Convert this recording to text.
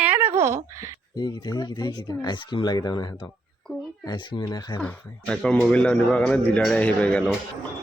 দেখো। সেইকেইটা আইচক্ৰীম লাগে তাৰমানে সিহঁতক। আইচক্ৰীম এনে খাই ভাল পায়। বাইকৰ মবিল দিবৰ কাৰণে ডিলাৰে আহি পাই গ'লো।